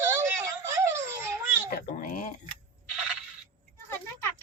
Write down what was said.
จับตรงนี้ คนต้องจับ